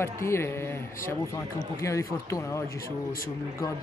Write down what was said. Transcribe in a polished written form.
Partire, si è avuto anche un pochino di fortuna oggi sul gol.